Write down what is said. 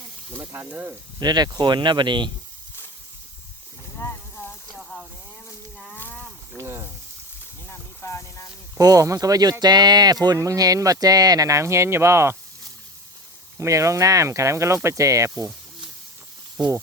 ยังไม่ทันเด้อ เหลือแต่ขนนะบัดนี้ ได้ มันก็เกี่ยวข้าวแน่ มันมีน้ำ ในน้ำมีปลา ในน้ำมี พู้น มันก็ไปอยู่แจพุ้น มึงเห็นบ่แจนั่นน่ะ มึงเห็นอยู่บ่ มึงอยากลงน้ำ ขนาดมันก็ลงไปแจพู้น พู้น